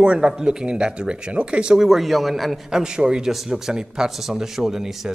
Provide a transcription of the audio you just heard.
We're not looking in that direction. Okay, so we were young, and I'm sure he just looks and he pats us on the shoulder and he says,